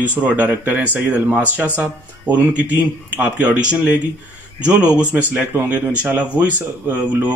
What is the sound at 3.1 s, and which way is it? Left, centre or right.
A man's voice, centre.